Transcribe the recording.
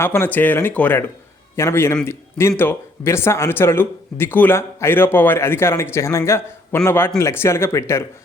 స్థాపన చేయాలని కోరాడు. 88. దీంతో బిర్సా అనుచరులు దికుల ఐరోపా వారి అధికారానికి చిహ్నంగా ఉన్న వాటిని లక్ష్యాలుగా పెట్టారు.